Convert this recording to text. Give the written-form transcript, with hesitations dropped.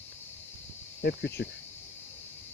Hep küçük.